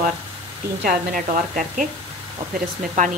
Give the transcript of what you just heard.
और 3-4 मिनट और करके और फिर इसमें पानी।